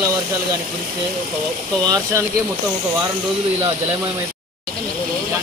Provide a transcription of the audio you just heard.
వర్షాలు కానీ కురిస్తే ఒక వర్షానికే మొత్తం ఒక వారం రోజులు ఇలా జలమయమై.